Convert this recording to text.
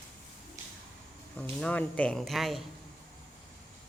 ห้องนอนแต่งไทย